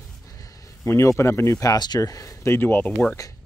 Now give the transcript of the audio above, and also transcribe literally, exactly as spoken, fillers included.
When you open up a new pasture, they do all the work.